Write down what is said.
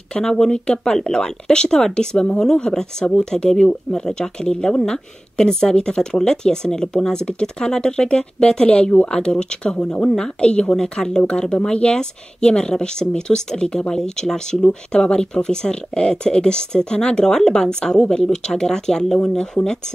ሊከናወኑ ይገባል ብለዋል። በሽታው አዲስ በመሆኑ ህብረተሰቡ ተገቢው መረጃ ከሌለውና ግንዛቤ ተፈጥሮለት የስነ ልቦና ዝግጅት ካላደረገ በተለያዩ አገሮች ከሆነውና እየሆነ ካለው ጋር በማያያዝ የመረበሽ ስሜት ውስጥ ሊገባ ይችላል ሲሉ ተባባሪ ፕሮፌሰር ትዕግስት ተናግረዋል። በአንጻሩ በሌሎች ሀገራት ያለውን ሁነት